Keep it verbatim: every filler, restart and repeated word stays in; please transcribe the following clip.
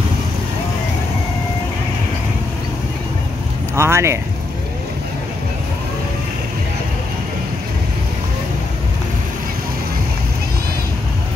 អស់ហើយនេះ។